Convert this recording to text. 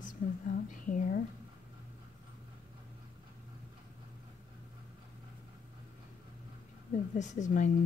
Smooth out here. This is my